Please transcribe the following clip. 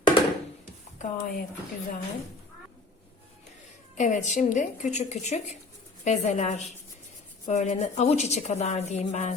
Gayet güzel. Evet, şimdi küçük küçük bezeler, böyle avuç içi kadar diyeyim ben.